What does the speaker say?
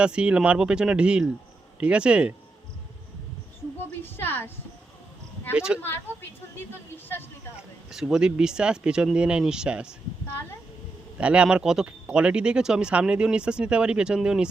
Seal মারবো পেছনে ঢিল, ঠিক আছে? শুভ বিশ্বাস, এমন মারবো পেছন দিয়ে তোর নিঃশ্বাস নিতে হবে। শুভদীপ বিশ্বাস পেছন দিয়ে নেয় নিঃশ্বাস। তাহলে আমার কত কোয়ালিটি দেখেছো, আমি সামনে দিয়েও নিঃশ্বাস নিতে পারি, পেছন দিয়েও।